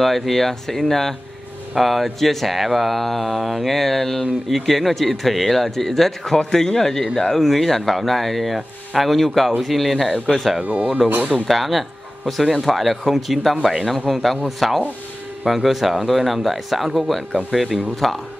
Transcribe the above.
Người thì xin chia sẻ và nghe ý kiến của chị Thủy là chị rất khó tính và chị đã ưng ý sản phẩm này thì ai có nhu cầu xin liên hệ cơ sở gỗ đồ gỗ Tùng Tám nhé. Có số điện thoại là 0987 50806 và cơ sở của tôi nằm tại xã An Quốc, huyện Cẩm Khê, tỉnh Phú Thọ.